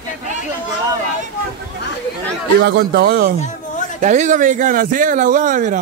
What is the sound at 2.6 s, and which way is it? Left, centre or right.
Speech, right.